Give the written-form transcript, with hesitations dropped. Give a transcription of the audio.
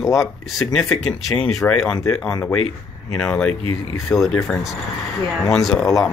A lot significant change, right, on the weight. You know, like you feel the difference. Yeah. One's a lot.